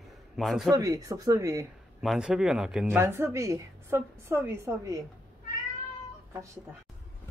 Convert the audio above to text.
만섭이, 섭섭이. 만섭이가 낫겠네. 만섭이, 섭이, 섭이. 갑시다.